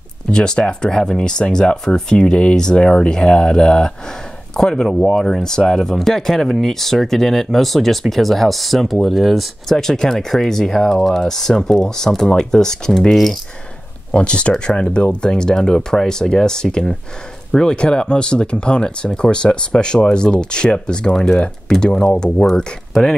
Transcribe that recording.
Just after having these things out for a few days, they already had quite a bit of water inside of them. Got kind of a neat circuit in it, mostly just because of how simple it is. It's actually kind of crazy how simple something like this can be. Once you start trying to build things down to a price, I guess you can really cut out most of the components, and of course that specialized little chip is going to be doing all the work. But anyway,